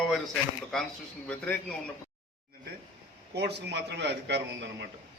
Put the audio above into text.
Virus అయినప్పుడు, constitution వ్యతిరేకంగా ఉన్నప్పుడు ఏంటంటే కోర్ట్స్కి మాత్రమే అధికారం ఉందన్నమాట.